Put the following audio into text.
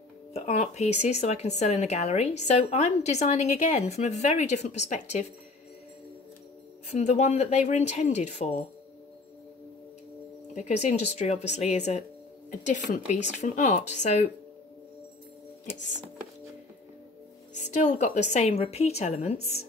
For art pieces so I can sell in a gallery. So I'm designing again from a very different perspective from the one that they were intended for. Because industry obviously is a different beast from art. So it's still got the same repeat elements.